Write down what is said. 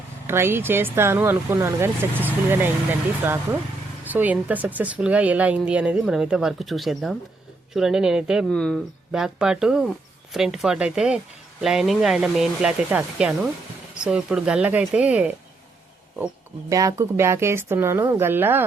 Try చేస్తాను అనుకున్నాను, కానీ సక్సెస్ఫుల్గానే అయిందండి ఫ్రాకు. సో ఎంత సక్సెస్ఫుల్గా ఎలా అయింది అనేది మనమైతే వర్క్ చూసేద్దాం. చూడండి, నేనైతే back part, front part అయితే lining and main cloth అయితే అతికాను. సో ఇప్పుడు గల్లకైతే బ్యాక్ వేస్తున్నాను గల్లా.